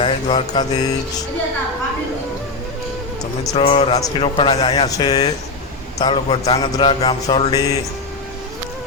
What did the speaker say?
જય દ્વારકાધીશ. તો મિત્રો, રાત્રિ રોકાણ આજે અહીંયા છે, તાલુકો ધાંગધ્રા, ગામ સોલડી.